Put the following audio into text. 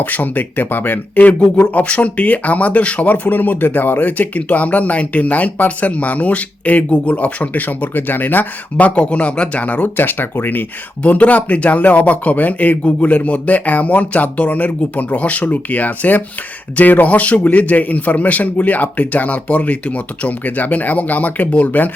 Option দেখতে পাবেন। এই গুগল অপশনটি আমাদের সবার ফোনের মধ্যে দেওয়া রয়েছে, কিন্তু আমরা 99% মানুষ এই গুগল অপশনটি সম্পর্কে জানি না বা কখনো আমরা জানারও চেষ্টা করিনি। বন্ধুরা, আপনি জানলে অবাক হবেন, এই গুগলের মধ্যে এমন চার ধরনের গোপন রহস্য লুকিয়ে আছে, যে রহস্যগুলি, যে ইনফরমেশনগুলি আপনি জানার পর রীতিমতো চমকে যাবেন এবং আমাকে বলবেন।